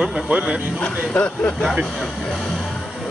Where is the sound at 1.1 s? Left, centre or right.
Left.